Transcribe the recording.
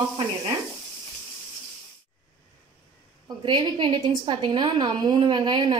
Of பண்ணிடுறேன். இப்போ கிரேவிக்கு வேண்டிய திங்ஸ் பார்த்தீங்கன்னா நான் 3 வெங்காயம்.